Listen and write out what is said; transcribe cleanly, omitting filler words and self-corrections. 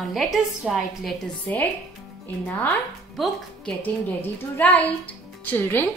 Let us write letter Z in our book Getting Ready to Write. Children,